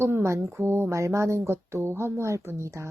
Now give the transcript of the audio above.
꿈 많고 말 많은 것도 허무할 뿐이다.